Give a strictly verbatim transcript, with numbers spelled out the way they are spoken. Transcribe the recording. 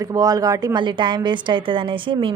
పోవాలి కాబట్టి మళ్ళీ టైం వేస్ట్ అవుతుంది అనేసి మేము.